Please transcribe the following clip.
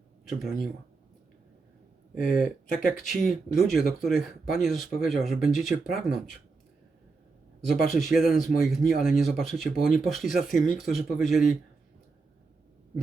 Czy broniła. Tak jak ci ludzie, do których Pan Jezus powiedział, że będziecie pragnąć zobaczyć jeden z moich dni, ale nie zobaczycie, bo oni poszli za tymi, którzy powiedzieli: